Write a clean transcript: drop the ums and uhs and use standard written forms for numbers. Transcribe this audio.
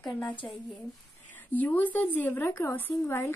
करना चाहिए। Use the zebra crossing while